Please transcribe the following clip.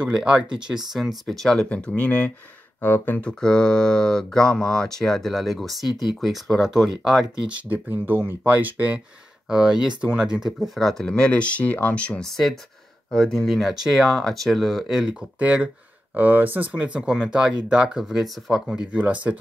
Arctice sunt speciale pentru mine, pentru că gama aceea de la Lego City cu exploratorii arctici de prin 2014 este una dintre preferatele mele și am și un set din linia aceea, acel elicopter. Să-mi spuneți în comentarii dacă vreți să fac un review la setul.